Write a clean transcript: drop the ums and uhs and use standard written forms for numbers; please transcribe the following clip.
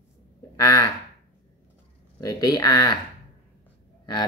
A, vị trí A.